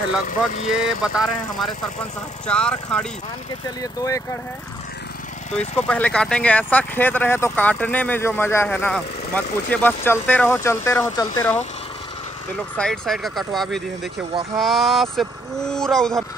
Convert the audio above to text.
लगभग ये बता रहे हैं हमारे सरपंच साहब 4 खाड़ी, मान के चलिए 2 एकड़ है, तो इसको पहले काटेंगे। ऐसा खेत रहे तो काटने में जो मजा है ना, मत पूछिए, बस चलते रहो चलते रहो चलते रहो। तो लोग साइड साइड का कटवा भी दिए, देखिए वहां से पूरा उधर।